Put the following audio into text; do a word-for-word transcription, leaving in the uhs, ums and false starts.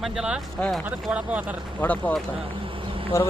ಮಂದಿಲ್ಲ. ಹಾ. ಅದಕ್ಕೆ ವಡಪಾವ್ ಅಂತಾರ. ವಡಪಾವ್ ಅಂತಾರ. ಬರೋಬ್ಬರಿ.